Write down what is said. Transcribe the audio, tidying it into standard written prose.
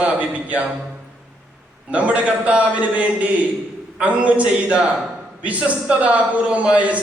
സമാപിപ്പിക്കാം. നമ്മുടെ കർത്താവിന് വേണ്ടി അങ്ങ് ചെയ്ത വിശ്വസ്തതാപൂർവമായ.